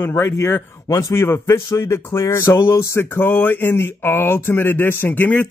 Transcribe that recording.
Right here, once we have officially declared Solo Sikoa in the Ultimate Edition. Give me your